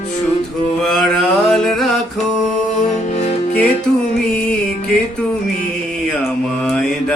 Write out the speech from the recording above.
শুধু আড়াল রাখো। কে তুমি, কে তুমি আমায়।